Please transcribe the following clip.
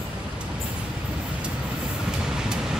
(no speech)